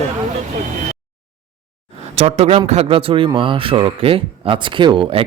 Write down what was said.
চট্টগ্রাম খাগড়াছড়ি মহাসড়কে আজকেও।